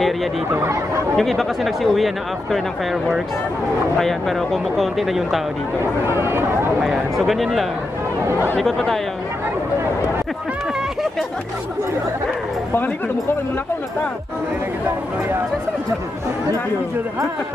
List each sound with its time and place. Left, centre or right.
0.5 s speech: right
1.1 s speech: centre
6.0 s speech: right
6.8 s speech: centre
12.7 s speech: left